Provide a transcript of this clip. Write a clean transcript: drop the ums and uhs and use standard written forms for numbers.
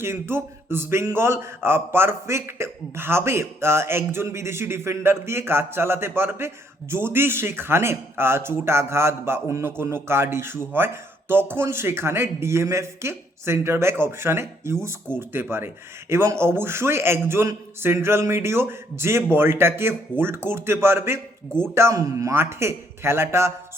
কিন্তু ইস্টবেঙ্গল পারফেক্টভাবে একজন বিদেশি ডিফেন্ডার দিয়ে কাজ চালাতে পারবে। যদি সেখানে চোট আঘাত বা অন্য কোনো কার্ড ইস্যু হয়, তখন সেখানে ডিএমএফকে সেন্টার ব্যাক অপশানে ইউজ করতে পারে। এবং অবশ্যই একজন সেন্ট্রাল মিডিও যে বলটাকে হোল্ড করতে পারবে, গোটা মাঠে খেলাটা।